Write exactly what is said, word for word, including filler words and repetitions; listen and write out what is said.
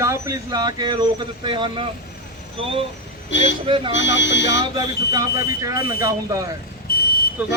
پولیس لا کے روک دتے ہن۔ سو اس دے نال نال پنجاب دا وی، سرکار دا وی چہرہ ننگا ہوندا ہے۔ سو۔